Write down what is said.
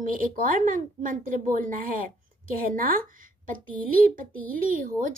एक और मंत्र बोलना है। कहना, पतीली पतीली हो।